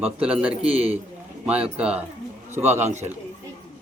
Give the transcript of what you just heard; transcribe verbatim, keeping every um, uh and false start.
భక్తులందరికీ మా యొక్క శుభాకాంక్షలు.